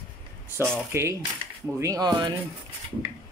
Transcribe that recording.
So, okay. Moving on.